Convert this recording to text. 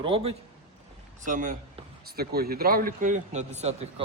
Робить саме з такою гідравлікою на 10.